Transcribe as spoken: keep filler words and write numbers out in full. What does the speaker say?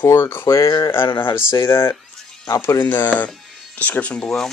Quare, I don't know how to say that. I'll put in the description below.